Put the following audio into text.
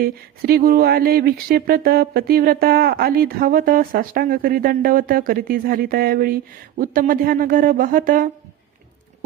श्री गुरु आले भिक्षेप्रत, पतिव्रता आली धावत, साष्टांग करी दंडवत करीती झाली तयावेळी. उत्तम ध्यान घर बहत.